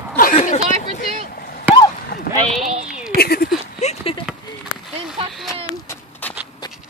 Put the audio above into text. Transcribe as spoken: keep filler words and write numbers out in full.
It's a tie for two. Hey. Didn't touch rim.